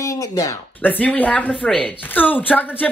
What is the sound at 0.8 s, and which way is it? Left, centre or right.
Speech, left.